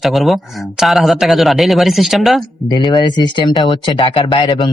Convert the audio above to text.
করবো। 4000 টাকা জোড়া। ডেলিভারি সিস্টেমটা? ডেলিভারি সিস্টেমটা হচ্ছে ঢাকার বাইরে এবং।